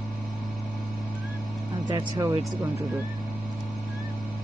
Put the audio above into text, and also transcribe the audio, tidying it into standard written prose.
And that's how it's going to do.